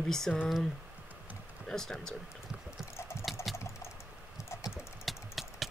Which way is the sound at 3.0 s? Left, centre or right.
Left.